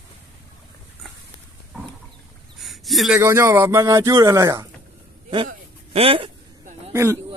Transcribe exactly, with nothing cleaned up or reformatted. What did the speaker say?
ဒီလေကောင်ကြောင့်ပါမငါကျိုးရလားဟမ်ဟမ်မင်း။